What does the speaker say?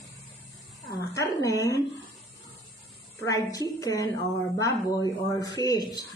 Karne, fried chicken or baboy or fish.